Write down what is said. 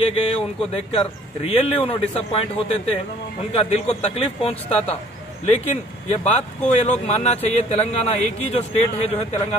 गए उनको देखकर रियली उन्होंने डिसअपॉइंट होते थे, उनका दिल को तकलीफ पहुंचता था। लेकिन ये बात को ये लोग मानना चाहिए, तेलंगाना एक ही जो स्टेट है जो है तेलंगाना।